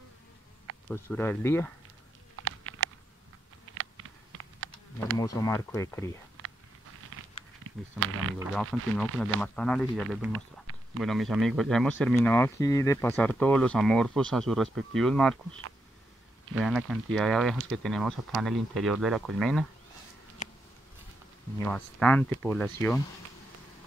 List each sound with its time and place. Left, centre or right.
0.8 s speech: centre
2.4 s a sound: right
4.4 s insect: right
5.1 s speech: centre
8.0 s speech: right
8.4 s speech: centre
16.5 s speech: centre
21.5 s speech: centre